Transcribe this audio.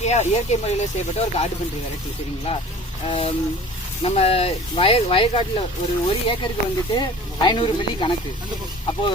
இயற்கை முறையில் செய்யப்பட்ட ஒரு காட்டு பன்றி விரட்டி, சரிங்களா? நம்ம வயக்காட்டில் ஒரு ஏக்கருக்கு வந்துட்டு 500 மில்லி கணக்கு. அப்போ.